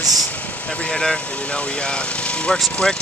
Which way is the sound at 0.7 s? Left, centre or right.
Left.